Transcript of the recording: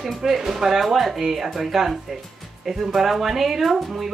Siempre un paraguas a tu alcance. Este es un paraguas negro, muy